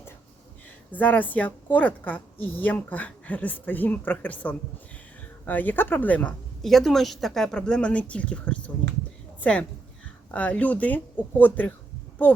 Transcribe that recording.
Зараз я коротко і ємко розповім про Херсон. Яка проблема? Я думаю, що така проблема не тільки в Херсоні. Це люди, у котрих